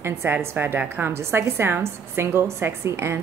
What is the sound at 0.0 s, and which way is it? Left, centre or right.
A woman's voice, right.